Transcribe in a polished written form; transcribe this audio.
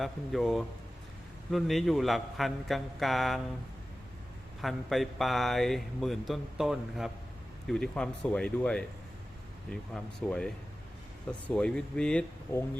คุณโย รุ่นนี้อยู่หลักพันกลางๆ พันปลายๆหมื่นต้นๆครับ อยู่ที่ความสวยด้วย อยู่ที่ความสวย ถ้าสวยวิดวิดองค์